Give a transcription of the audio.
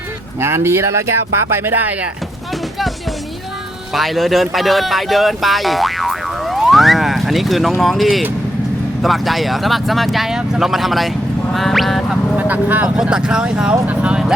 งานดีแล้วร้อยแก้วป้าไปไม่ได้เนี่ย เอาหนูกลับเดี๋ยวนี้เลย ไปเลยเดินไปเดินไปเดินไป อันนี้คือน้องๆที่สมัครใจเหรอ สมัครใจครับ เรามาทำอะไร มาทำมาตักข้าว คนตักข้าวให้เขา ตักข้าวให้